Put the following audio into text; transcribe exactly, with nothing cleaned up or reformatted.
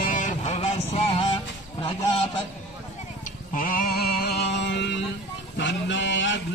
భువస్వః ప్రజాప ఓం తన్నో.